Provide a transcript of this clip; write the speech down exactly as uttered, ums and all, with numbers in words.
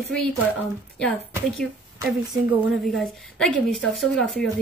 Three, but um, yeah, thank you every single one of you guys that give me stuff. So we got three of these.